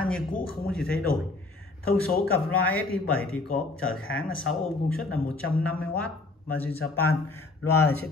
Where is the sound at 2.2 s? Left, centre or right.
Centre.